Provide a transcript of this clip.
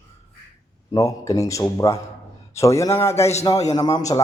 No, kining sobra. So yun na nga guys, no, yun na ma'am. Salamat.